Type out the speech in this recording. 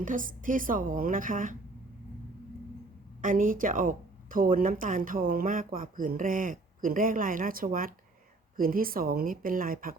ที่สองนะคะ อันนี้จะออกโทนน้ำตาลทองมากกว่าผืนแรก ผืนแรกลายราชวัตร ผืนที่สองนี้เป็นลายผัก